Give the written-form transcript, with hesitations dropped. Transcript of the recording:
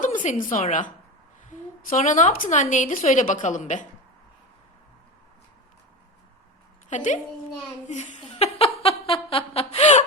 Mı senin sonra? Sonra ne yaptın anneyle söyle bakalım be. Hadi.